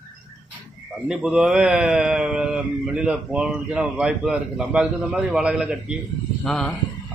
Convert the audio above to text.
தண்ணி பொதுவாகவே வெளியில் போகணுச்சுன்னா வாய்ப்பு தான் இருக்குது. நம்ம அதுக்கு தகுந்த மாதிரி வலைகளை கட்டி.